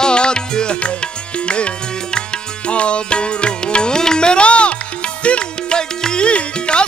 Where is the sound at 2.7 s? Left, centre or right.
Left.